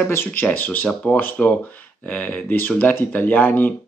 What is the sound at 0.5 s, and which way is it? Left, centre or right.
Speech, left.